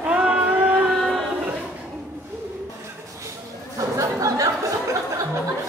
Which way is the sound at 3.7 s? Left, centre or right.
Right.